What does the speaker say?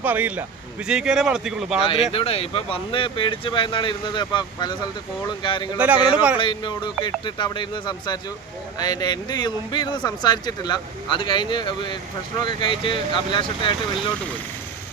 പറയില്ല, വിജയിക്കാനേ വളർത്തിക്കുള്ളൂ. ബാന്ദ്ര എന്റെ ഇവിടെ ഇപ്പൊ വന്ന് പേടിച്ച് ഭയന്നാണ് ഇരുന്നത്. അപ്പൊ പല സ്ഥലത്ത് കോളും കാര്യങ്ങളും എന്തായാലും അവരോട് എയറോപ്ലെയിനോടും ഒക്കെ ഇട്ടിട്ട് അവിടെ ഇരുന്ന് സംസാരിച്ചു. എന്റെ ഈ മുമ്പിൽ ഇരുന്ന് സംസാരിച്ചിട്ടില്ല. അത് കഴിഞ്ഞ് ഭക്ഷണമൊക്കെ കഴിച്ച് അഭിലാഷത്തായിട്ട് വെളിയിലോട്ട് പോയി.